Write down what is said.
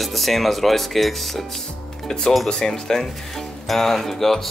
It's the same as rice cakes. It's all the same thing. And we got